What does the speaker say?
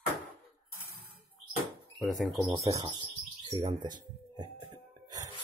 Parecen como cejas gigantes.